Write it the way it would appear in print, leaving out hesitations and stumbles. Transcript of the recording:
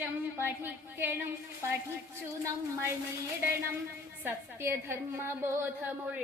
പഠിക്കണം, പഠിച്ചു നമ്മൾ നേടണം സത്യധർമ്മബോധമുള്ള.